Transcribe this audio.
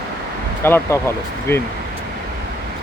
কালারটাও ভালো, গ্রিন।